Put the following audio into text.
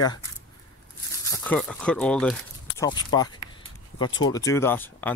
I cut all the tops back. I got told to do that, and